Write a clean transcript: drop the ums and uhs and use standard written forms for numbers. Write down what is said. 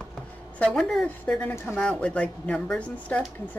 So I wonder if they're going to come out with like numbers and stuff, considering.